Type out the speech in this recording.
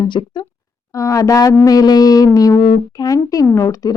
ಸಿಕ್ತು. ಅದಾದಮೇಲೆ ನೀವು ಕ್ಯಾಂಟೀನ್ ನೋಡ್ತೀರಾ.